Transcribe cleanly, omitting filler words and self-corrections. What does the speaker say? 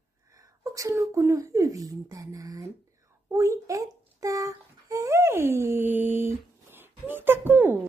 Onko sä nukkunut hyvin tänään? Oi että, hei! Mitä kuuluu?